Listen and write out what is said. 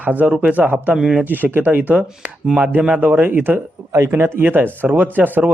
1000 रुपयाचा हप्ता मिळण्याची शक्यता इथं माध्यमाद्वारे इथं ऐकण्यात येत आहे. सर्वच्या सर्व.